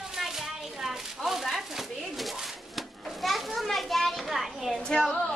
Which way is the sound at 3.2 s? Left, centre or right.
Centre.